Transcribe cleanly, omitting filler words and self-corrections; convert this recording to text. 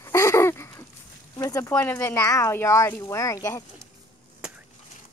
What's the point of it now? You're already wearing it.